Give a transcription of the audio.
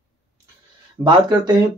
बात करते हैं।